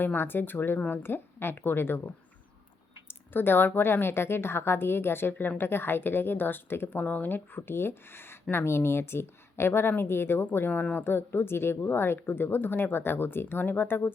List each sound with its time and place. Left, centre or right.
0.0 s a woman's voice: left